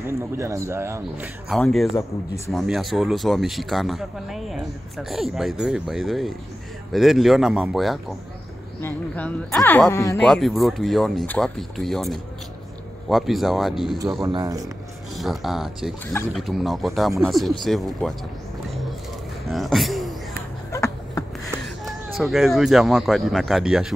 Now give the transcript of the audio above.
Mimi nimekuja na njaa yangu. Hawangeweza kujisimamia solo, so wameshikana. Kuna hii haiwezi kosa. Hey, by the way, niliona mambo yako. Na nikaanza- Iko wapi? Iko wapi, bro, tuione? Iko wapi tuione? Wapi zawadi? Mtu ako na Ah, cheki hizi vitu mnaokota, mna save save huko, acha. Ah. So guys, huyu jamaa kwa hadi na kadi ya.